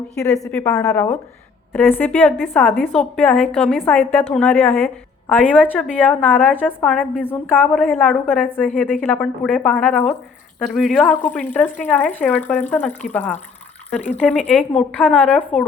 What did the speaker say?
ही recipe पाहणार आहोत. Recipe अगदी साधी सोपी आहे, कमी साहित्यात होणारी आहे. अळीवाच्या बिया नारळाच्याच पाण्यात भिजून का बरं हे लाडू करायचे हे देखील आपण पुढे पाहणार आहोत. तर व्हिडिओ हा खूप इंटरेस्टिंग आहे, शेवटपर्यंत नक्की पहा. तर इथे मी एक मोठा नारळ फोडून